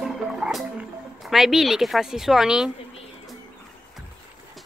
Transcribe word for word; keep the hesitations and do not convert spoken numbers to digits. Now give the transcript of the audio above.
Ma è Billy che fa sti suoni?